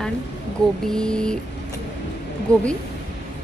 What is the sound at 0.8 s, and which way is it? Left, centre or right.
Speech, centre.